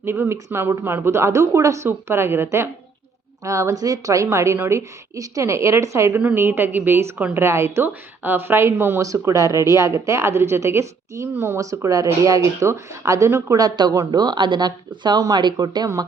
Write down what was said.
ನೀವು ಮಿಕ್ಸ್ ಮಾಡ್ಬಿಟ್ಟು ಮಾಡ್ಬೋದು, ಅದು ಕೂಡ ಸೂಪರಾಗಿರುತ್ತೆ. ಒಂದ್ಸತಿ ಟ್ರೈ ಮಾಡಿ ನೋಡಿ. ಇಷ್ಟೇ, ಎರಡು ಸೈಡನ್ನು ನೀಟಾಗಿ ಬೇಯಿಸ್ಕೊಂಡ್ರೆ ಆಯಿತು. ಫ್ರೈಡ್ ಮೋಮೋಸು ಕೂಡ ರೆಡಿ ಆಗುತ್ತೆ. ಅದ್ರ ಜೊತೆಗೆ ಸ್ಟೀಮ್ ಮೋಮೋಸು ಕೂಡ ರೆಡಿಯಾಗಿತ್ತು. ಅದನ್ನು ಕೂಡ ತಗೊಂಡು ಅದನ್ನು ಸರ್ವ್ ಮಾಡಿಕೊಟ್ಟೆ.